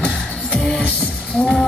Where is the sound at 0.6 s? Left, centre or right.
Centre.